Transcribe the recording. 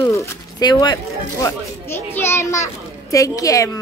Say what? What? Thank you, Emma. Thank you, Emma.